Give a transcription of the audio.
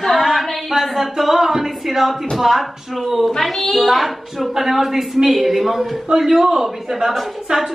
Pa zato oni siroti plaču, Ma nije. Plaču, pa ne možda i smirimo. O, ljubi se, baba. Sad ću.